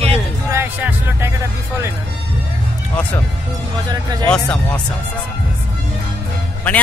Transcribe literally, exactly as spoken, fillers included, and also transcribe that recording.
এত দূরে এসে আসলে টাকাটা বিফলে না। অসম, খুব মজার একটা জায়গা। Awesome awesome. মানে।